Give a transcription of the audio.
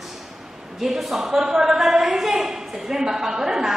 ଯେହେତୁ ସମ୍ପର୍କ ଅଲଗା ଅଲଗା ହେଇଯାଏ, ସେଥିପାଇଁ ବାପାଙ୍କର ନାଁ।